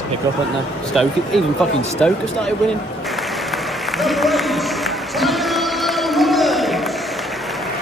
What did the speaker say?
Pick up, haven't they? Stoke, even fucking Stoke have started winning. Number 8, Tyler Roberts.